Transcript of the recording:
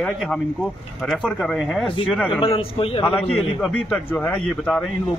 कि हम इनको रेफर कर रहे हैं श्रीनगर में। हालांकि अभी तक जो है ये बता रहे हैं इन लोगों।